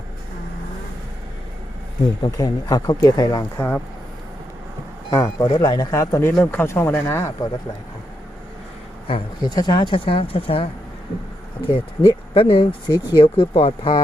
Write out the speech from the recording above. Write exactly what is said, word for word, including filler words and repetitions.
นี่ต้องแค่นี้อ่าเข้าเกียร์ถอยหลังครับ อ่าปล่อยรถไหลนะครับ ตอนนี้เริ่มเข้าช่องมาแล้วนะปล่อยรถไหลครับ อ่าโอเคช้าช้าช้าช้าช้าช้าๆโอเคนี่แป๊บหนึ่งสีเขียวคือปลอดภัย